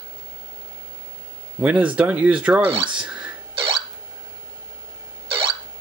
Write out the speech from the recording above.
Winners don't use drugs.